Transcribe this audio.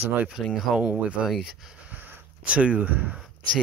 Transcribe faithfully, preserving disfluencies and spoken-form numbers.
An opening hole with a two-tier.